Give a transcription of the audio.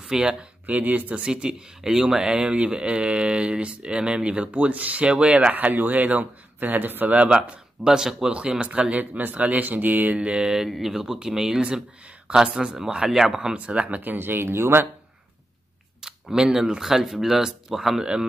فيها في ليستر سيتي اليوم امام ليفربول، الشوارع حلوها لهم في الهدف الرابع. برشا كور اخرين ما استغلهاش نادي ليفربول كما يلزم، خاصة اللاعب محمد صلاح ما كان جاي اليوم من الخلف بلاصة محمد.